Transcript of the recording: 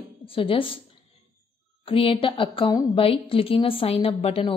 So just create an account by clicking a sign up button.